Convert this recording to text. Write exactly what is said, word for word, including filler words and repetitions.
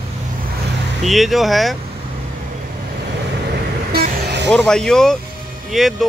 ये जो है। और भाइयों ये दो।